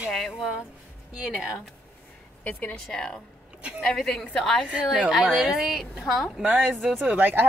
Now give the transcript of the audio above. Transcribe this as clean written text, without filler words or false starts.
Okay, well, you know, it's gonna show everything. So I feel like No, I literally, huh? Mine's do too. Like I